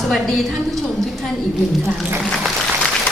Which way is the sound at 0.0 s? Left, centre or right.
Centre.